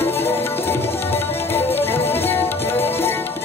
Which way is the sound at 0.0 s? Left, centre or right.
Left.